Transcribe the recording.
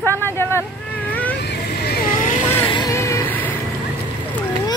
Sana jalan.